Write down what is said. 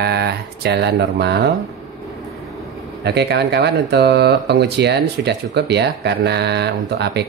jalan normal. Oke kawan-kawan, untuk pengujian sudah cukup ya, karena untuk APK.